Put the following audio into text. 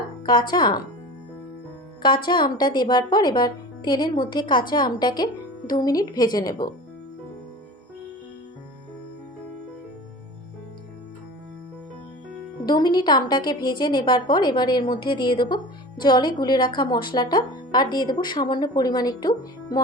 কাঁচা আম। কাঁচা আমটা দেবার পর এবার তেলের মধ্যে কাঁচা আমটাকে 2 মিনিট ভেজে নেব। 2 মিনিট আমটাকে ভেজে নেবার পর এবার এর মধ্যে দিয়ে দেবো জলে গুলে রাখা মশলাটা, আর দিয়ে দেবো সামান্য পরিমাণ একটু।